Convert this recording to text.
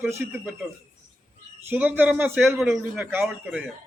பிரசித்தி பெற்றது. சுதந்திரமா செயல்பட விடுங்க காவல்துறையை.